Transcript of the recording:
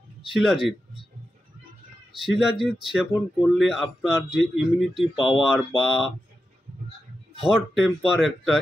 শিলাজিৎ। শিলাজিৎ সেবন করলে আপনার যে ইমিউনিটি পাওয়ার বা হট টেম্পার একটা।